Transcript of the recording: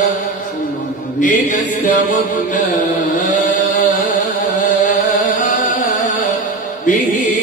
إذا استغثنا به.